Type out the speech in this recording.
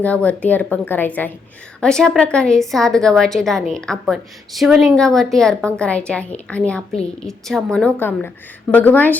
वरती अर्पण करायचं आहे. अशा प्रकारे 7 गव्हाचे दाणे आपण शिवलिंगावरती अर्पण करायचे आहे आणि आपली इच्छा मनोकामना भगवान.